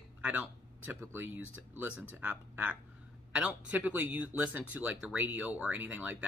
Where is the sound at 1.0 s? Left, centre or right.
Right.